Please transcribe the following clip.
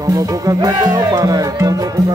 Como Cuscatleco no para, el combo.